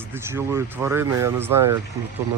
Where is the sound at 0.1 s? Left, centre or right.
Centre.